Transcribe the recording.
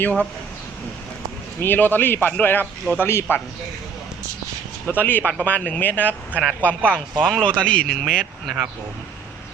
นิ้วครับ มีโรตารี่ปั่นด้วยนะครับ โรตารี่ปั่น โรตารี่ปั่นประมาณ 1 เมตรนะครับ ขนาดความกว้างของโรตารี่ 1 เมตรนะครับผม